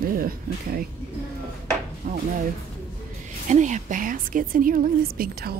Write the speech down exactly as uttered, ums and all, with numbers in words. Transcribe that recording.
Ugh, okay. I don't know. And they have baskets in here. Look at this big tall